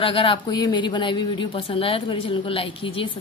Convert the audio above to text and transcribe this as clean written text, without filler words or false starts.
अगर आपको ये मेरी बनाई हुई वीडियो पसंद आया तो मेरे चैनल को लाइक कीजिए।